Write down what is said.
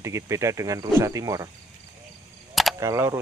Sedikit beda dengan rusa timor. Kalau